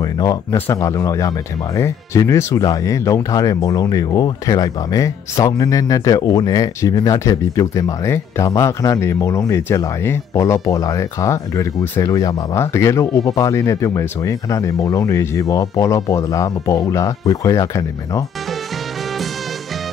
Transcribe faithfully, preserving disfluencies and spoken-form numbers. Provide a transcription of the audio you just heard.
ရင်တော့နှစ်ဆယ့်ငါးလုံးလောက်ရမယ်ထင်ပါတယ်။ရေနွေးဆူလာရင်လုံးထားတဲ့မုံလုံးတွေကိုထည့်လိုက်ပါမယ်။ဇောင်းနည်းနည်းနဲ့တဲ့အိုးနဲ့ရေများများထည့်ပြီးပြုတ်သင့်ပါတယ်။ဒါမှခဏနေမုံလုံးတွေကြက်လာရင်ဘောလော့ပေါ်လာတဲ့အခါအလွယ်တကူဆယ်လို့ရမှာပါ။တကယ်လို့အိုးပပလေးနဲ့ပြုတ်မယ်ဆိုရင်ခဏနေမုံလုံးတွေရေပေါ်ပေါ်လော့ပေါ်သလားမပေါ်ဘူးလားဝေခွဲရခက်နေမယ်နော်။